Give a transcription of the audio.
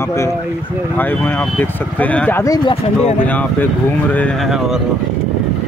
पे आए हुए हैं, आप देख सकते हैं लोग यहाँ पे घूम रहे हैं और।